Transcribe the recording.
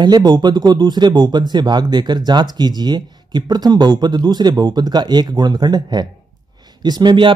पहले बहुपद को दूसरे बहुपद से भाग देकर जांच कीजिए कि प्रथम बहुपद दूसरे बहुपद का एक गुणनखंड है। इसमें भी आप